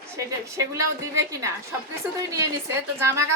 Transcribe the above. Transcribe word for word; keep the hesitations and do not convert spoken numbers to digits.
সেটা সেগুলাও দিবে কিনা, সবকিছু তো নিয়ে নিছে। তো জামা।